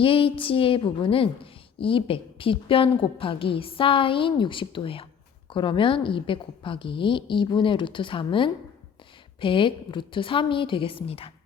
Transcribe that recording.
BH의 부분은 200 빗변 곱하기 사인 60도예요. 그러면 200 곱하기 2분의 루트 3은 100 루트 3이 되겠습니다.